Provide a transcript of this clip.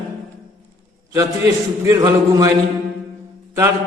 রাত্রিরে সুপ্রিয়র ভালো ঘুম হয়নি। তার।